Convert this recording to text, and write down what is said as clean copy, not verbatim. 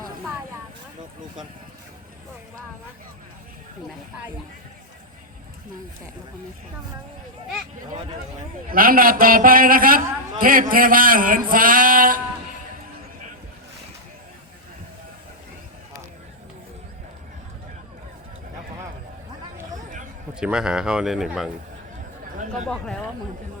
ลูกก่อน เห็นไหม ไม่แกะแล้วก็ไม่ใส่ ลำดับต่อไปนะครับ เทพเทวาเหินฟ้า สิมาหาเฮาเลยนี่บัง ก็บอกแล้วว่าเหมือนจะมา